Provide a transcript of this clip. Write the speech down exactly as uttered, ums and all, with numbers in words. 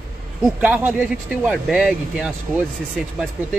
O carro ali a gente tem o airbag, tem as coisas, você se sente mais protegido.